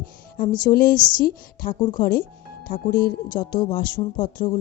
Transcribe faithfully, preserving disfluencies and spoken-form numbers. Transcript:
আমি চলে এসেছি ঠাকুর ঘরে। ঠাকুরের যত বাসনপত্রগুলো।